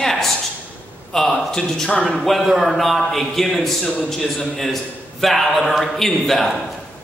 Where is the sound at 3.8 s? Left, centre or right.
Centre.